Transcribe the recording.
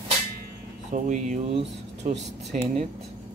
So we use to stain it.